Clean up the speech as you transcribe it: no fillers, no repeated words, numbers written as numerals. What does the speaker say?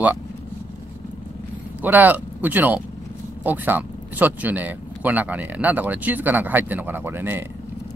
これはうちの奥さん、しょっちゅうね、これなんかね、なんだこれ、チーズかなんか入ってんのかな、これね。